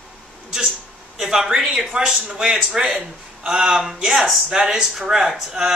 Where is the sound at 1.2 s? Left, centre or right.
Centre.